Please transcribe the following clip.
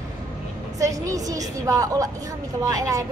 Se olisi niin siisti vaan olla ihan mikä vaan eläin.